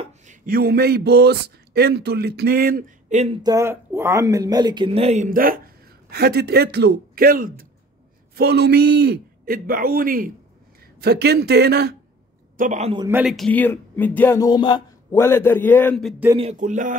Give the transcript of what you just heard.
You may both، انتوا الاتنين، انت وعم الملك النايم ده هتتقتلوا، killed. Follow me، اتبعوني. فكنت هنا طبعا والملك لير مديها نومه ولا دريان بالدنيا كلها.